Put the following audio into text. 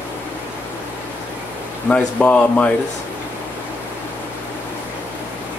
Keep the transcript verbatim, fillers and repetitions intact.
Nice ball mitis.